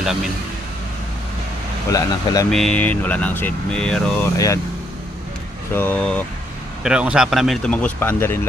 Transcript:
Salamin. Wala nang salamin, wala nang side mirror, ayan. So, pero ang usapan namin ito mga boss, paandarin.